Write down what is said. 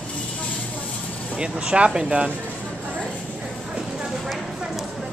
Getting the shopping done.